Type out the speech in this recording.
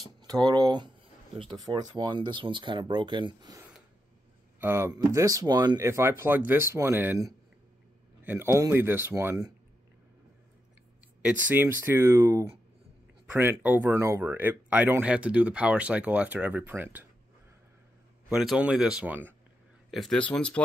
Total. There's the fourth one. This one's kind of broken. This one, if I plug this one in, and only this one, it seems to print over and over. I don't have to do the power cycle after every print. But it's only this one. If this one's plugged